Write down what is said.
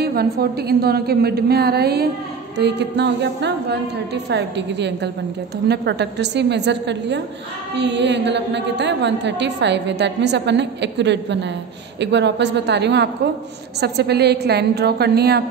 140, इन दोनों के मिड में आ रहा है ये, तो ये कितना हो गया अपना 135 डिग्री एंगल बन गया। तो हमने प्रोटेक्टर से ही मेज़र कर लिया कि ये एंगल अपना कितना है 135 है। That means अपन ने एक्यूरेट बनाया है। एक बार वापस बता रही हूँ आपको। सबसे पहले एक लाइन ड्रॉ करनी है।